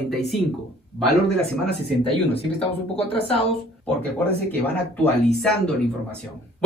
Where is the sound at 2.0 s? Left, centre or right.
Left.